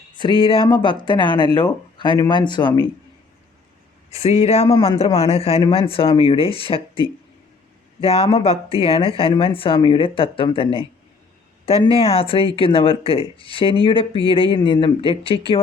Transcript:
ശ്രീരാമ ഭക്തനാണല്ലോ ഹനുമാൻ സ്വാമി. ശ്രീരാമ മന്ത്രമാണ് ഹനുമാൻ സ്വാമിയുടെ ശക്തി. രാമഭക്തിയാണ് ഹനുമാൻ സ്വാമിയുടെ തത്വം തന്നെ. തന്നെ ആശ്രയിക്കുന്നവർക്ക് ശനിയുടെ പീഡയിൽ നിന്നും രക്ഷിക്കുവാൻ.